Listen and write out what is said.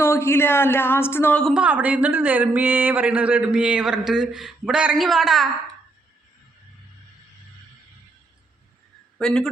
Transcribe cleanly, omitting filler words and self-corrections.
നോക്കിയില്ല. ലാസ്റ്റ് നോക്കുമ്പോൾ അവിടെ ഇരുന്നിട്ട് റെഡ്മിയേ പറയണ, റെഡ്മിയേ പറഞ്ഞിട്ട് ഇവിടെ ഇറങ്ങി വാടാ. പൊന്നുക്കുട്ടി.